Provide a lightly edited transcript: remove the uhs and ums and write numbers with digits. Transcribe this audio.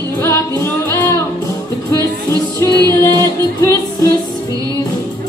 Rocking around the Christmas tree, let the Christmas spirit.